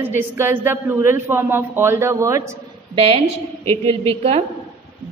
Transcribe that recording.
Discuss the plural form of all the words. Bench, it will become